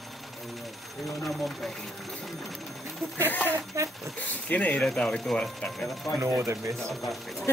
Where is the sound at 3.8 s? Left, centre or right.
Right.